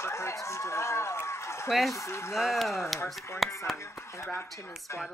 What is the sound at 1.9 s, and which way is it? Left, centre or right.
Speech, left.